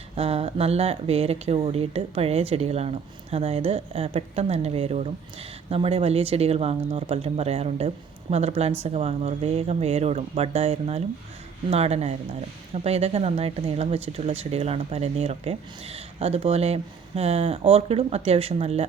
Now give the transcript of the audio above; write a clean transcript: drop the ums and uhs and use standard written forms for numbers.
നല്ല വേരൊക്കെ ഓടിയിട്ട് പഴയ ചെടികളാണ്. അതായത് പെട്ടെന്ന് തന്നെ വേരോടും. നമ്മുടെ വലിയ ചെടികൾ വാങ്ങുന്നവർ പലരും പറയാറുണ്ട്, മദർ പ്ലാന്റ്സൊക്കെ വാങ്ങുന്നവർ വേഗം വേരോടും, ബഡായിരുന്നാലും നാടനായിരുന്നാലും. അപ്പോൾ ഇതൊക്കെ നന്നായിട്ട് നീളം വെച്ചിട്ടുള്ള ചെടികളാണ് പനിനീറൊക്കെ. അതുപോലെ ഓർക്കിഡും അത്യാവശ്യം നല്ല.